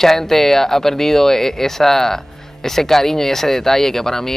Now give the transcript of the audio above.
Mucha gente ha perdido ese cariño y ese detalle que para mí.